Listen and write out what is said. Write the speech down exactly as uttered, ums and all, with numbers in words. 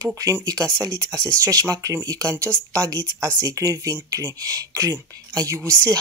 Cream, you can sell it as a stretch mark cream, you can just tag it as a green vein cream, cream, and you will see.